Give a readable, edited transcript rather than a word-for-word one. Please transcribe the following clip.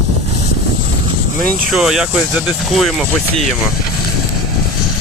Ну нічого, якось задискуємо, посіємо.